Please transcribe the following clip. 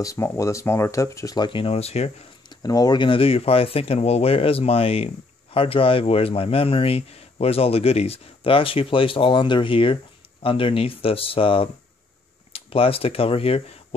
with a smaller tip, just like you notice here. And what we're going to do, you're probably thinking, well, where is my hard drive? Where's my memory? Where's all the goodies? They're actually placed all under here, underneath this plastic cover here.